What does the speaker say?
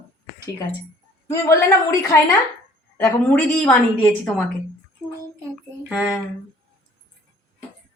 ঠিক আছে। তুমি বললে না মুড়ি খাই না, দেখো মুড়ি দিয়েই বানিয়ে দিয়েছি তোমাকে। ঠিক আছে। হ্যাঁ।